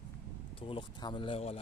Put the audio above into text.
To'liq ta'minlay oladi.